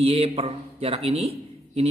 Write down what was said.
Y per jarak ini. Ini.